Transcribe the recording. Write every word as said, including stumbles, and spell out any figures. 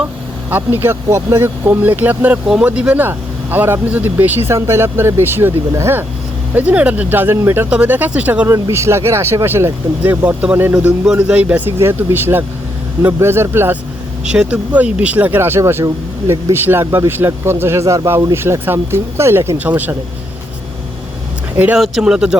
আপনি আপনাকে কম লিখলে আপনারা কমও দিবে না, আবার আপনি যদি বেশি চান তাহলে আপনারা বেশিও দিবে না। হ্যাঁ, এই জন্য এটা ডাজেন্ট ম্যাটার। তবে দেখার চেষ্টা করবেন বিশ লাখের আশেপাশে লিখতেন, যে বর্তমানে নদুম্বু অনুযায়ী বেসিক যেহেতু বিশ লাখ নব্বই হাজার প্লাস, সেহেতু ওই বিশ লাখের আশেপাশে বিশ লাখ বা বিশ লাখ পঞ্চাশ হাজার বা উনিশ লাখ সামথিং তাই লেখেন, সমস্যা নেই। এটা হচ্ছে মূলত।